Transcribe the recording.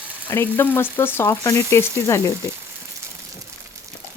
आणि एकदम मस्त सॉफ्ट आणि टेस्टी झाले होते.